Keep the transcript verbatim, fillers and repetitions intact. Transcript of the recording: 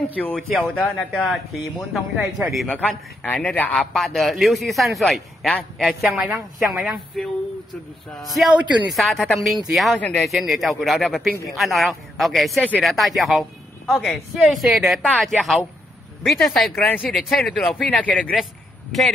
主教的那个体门通在这里面看啊，那个阿爸的六十三岁啊，呃，姓咩名？姓咩名？萧俊沙。萧俊沙，他的名字好像的，现在照顾到他们平平安安。OK，谢谢的大家好。OK，谢谢的大家好。Bitte sei Grenze de China to Fina Grace。